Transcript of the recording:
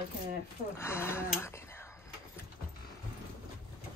Fucking hell.